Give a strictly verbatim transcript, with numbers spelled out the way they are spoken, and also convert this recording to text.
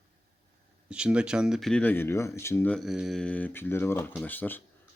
İçinde kendi piliyle geliyor. İçinde e, pilleri var arkadaşlar.